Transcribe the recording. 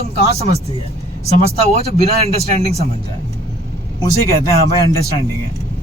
तुम कहाँ समझती है? समझता वो जो बिना अंडरस्टैंडिंग समझ जाए, उसे कहते हैं हाँ भाई अंडरस्टैंडिंग है।